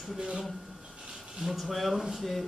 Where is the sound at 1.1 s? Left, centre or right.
Centre.